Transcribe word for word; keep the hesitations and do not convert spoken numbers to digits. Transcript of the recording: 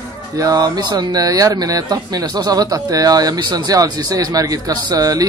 Ja mis on järgmine etapp, millest osa võtate ja, ja mis on seal siis eesmärgid, kas?